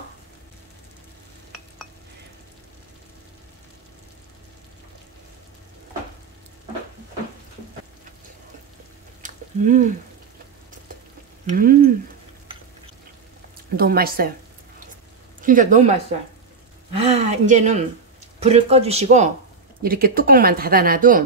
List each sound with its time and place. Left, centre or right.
9.2 s a sound: right
11.4 s speech: right
13.7 s speech: right
15.4 s speech: right
16.9 s speech: centre